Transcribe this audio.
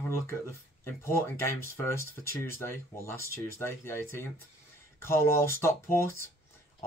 Have a look at the important games first for Tuesday, well, last Tuesday, the 18th. Carlisle Stockport.